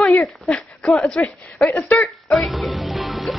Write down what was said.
On here. Come on, let's right. All right, let's start. All right.